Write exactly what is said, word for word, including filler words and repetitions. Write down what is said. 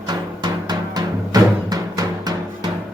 (no speech)